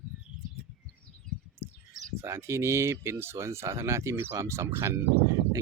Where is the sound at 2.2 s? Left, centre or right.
Right.